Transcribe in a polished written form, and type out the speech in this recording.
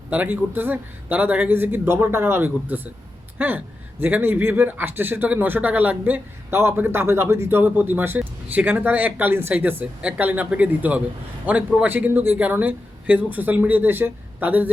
তারা কি করতেছে, তারা দেখা গেছে কি ডবল টাকা দাবি করতেছে। হ্যাঁ, যেখানে ইপিএফের 800 টাকা 900 টাকা লাগবে, তাও আপনাকে ধাপে ধাপে দিতে হবে প্রতি মাসে, সেখানে তারা এককালীন চাইতেছে, এককালীন আপনাকে দিতে হবে। অনেক প্রবাসী কিন্তু এই কারণে ফেসবুক সোশ্যাল মিডিয়াতে এসে তাদের যে